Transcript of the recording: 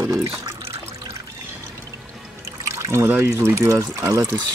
It is. And what I usually do is I let this